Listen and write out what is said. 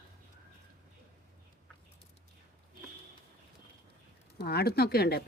ആടുന്നൊക്കെ ഉണ്ട്.